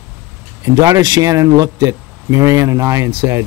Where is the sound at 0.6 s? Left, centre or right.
Right.